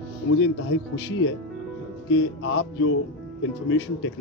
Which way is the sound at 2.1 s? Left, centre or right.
Left.